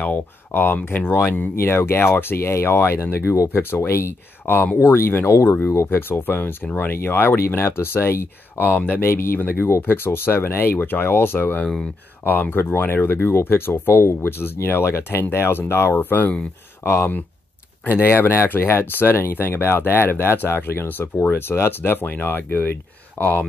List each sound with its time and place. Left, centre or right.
0.0 s speech: left
3.5 s speech: left
5.9 s speech: left
9.0 s speech: left
16.0 s speech: left
16.8 s speech: left
17.8 s speech: left